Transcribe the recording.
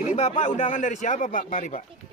Ini Bapak undangan dari siapa, Pak? Mari, Pak.